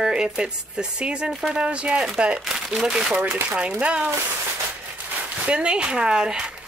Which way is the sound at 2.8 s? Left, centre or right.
Centre.